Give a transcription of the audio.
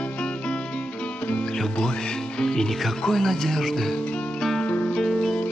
Любовь и никакой надежды.